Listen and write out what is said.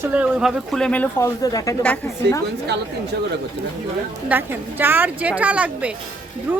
আসলে ওইভাবে খুলে মেলে ফলস দিয়ে দেখাইতে পারতেছি না। সিকোয়েন্স কালো 300 করে করছে। দেখেন, যার যেটা লাগবে দ্রুত।